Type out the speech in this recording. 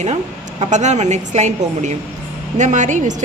அப்போ தான் நம்ம நெக்ஸ்ட் லைன் போக முடியும். இந்த மாதிரி மிஸ்டர்.